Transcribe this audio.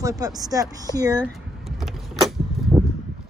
Flip up step here.